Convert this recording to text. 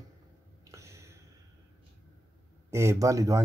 È valido anche.